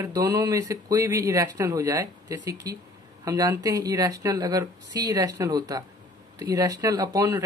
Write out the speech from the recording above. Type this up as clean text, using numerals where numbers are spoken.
दोनों में से कोई भी इरेशनल हो जाए, जैसे कि हम जानते हैं इरेशनल, अगर सी इरेशनल होता तो इरेशनल अपॉन।